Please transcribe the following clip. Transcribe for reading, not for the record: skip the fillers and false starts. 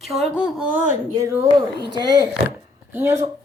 결국은 얘도 이제 이 녀석.